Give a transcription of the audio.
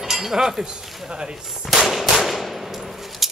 Nice. Nice.